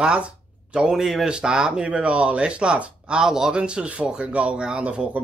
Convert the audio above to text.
Lad, don't even start me with all this, lad. Our Lawrence is fucking going round the fucking